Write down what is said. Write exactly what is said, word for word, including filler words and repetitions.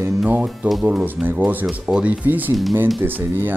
No todos los negocios o difícilmente serían.